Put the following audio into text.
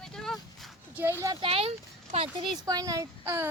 મિત્રો, જોઈ લો ટાઈમ 35.